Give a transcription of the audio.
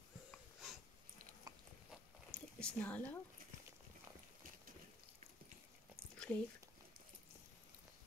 Ist Nala. Schläft.